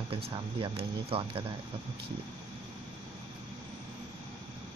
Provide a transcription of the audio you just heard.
เป็นสามเหลี่ยมอย่างนี้ก่อนก็ได้แล้วก็ขีด